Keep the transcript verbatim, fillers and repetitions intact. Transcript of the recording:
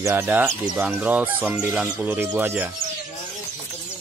Juga ada, dibanderol sembilan puluh ribu aja.